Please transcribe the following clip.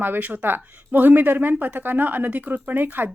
समावेश होता. मोहिमेदरम्यान पथकानं अनधिकृतपणे खाद्य.